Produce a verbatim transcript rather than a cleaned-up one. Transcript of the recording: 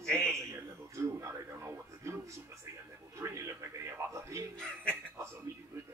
Super Saiyan level two, now they don't know what to do. Super Saiyan level three, look like they about to pee. Hustle me.